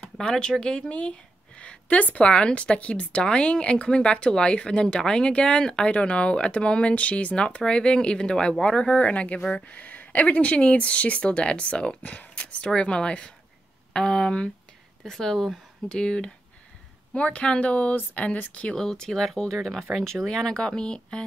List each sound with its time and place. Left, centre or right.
0.2 s speech: centre
18.8 s speech: centre
20.2 s speech: centre